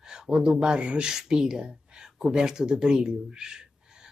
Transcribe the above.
onde o mar respira, coberto de brilhos.